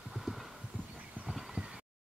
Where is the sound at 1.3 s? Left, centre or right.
Centre.